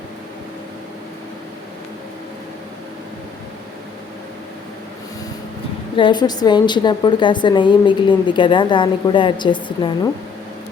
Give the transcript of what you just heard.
Dry fruits వేయించినప్పుడు కాస్త నెయ్యి మిగిలింది కదా, దాన్ని కూడా యాడ్ చేస్తున్నాను.